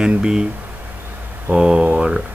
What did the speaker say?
or